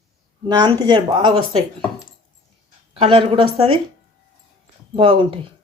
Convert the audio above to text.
నానితే జర బాగా వస్తాయి, కలర్ కూడా వస్తుంది, బాగుంటాయి.